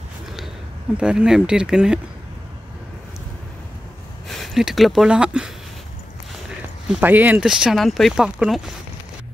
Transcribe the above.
பாருங்கள் எப்படி இருக்குன்னு. வீட்டுக்குள்ளே போகலாம். பையன் எந்திரிச்சிட்டானான்னு போய் பார்க்கணும்.